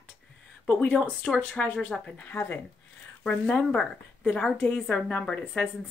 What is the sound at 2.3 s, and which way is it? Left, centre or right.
Speech, left.